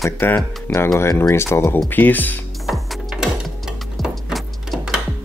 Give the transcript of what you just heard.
Like that. Now go ahead and reinstall the whole piece.